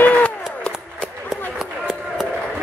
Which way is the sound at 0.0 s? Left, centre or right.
Left.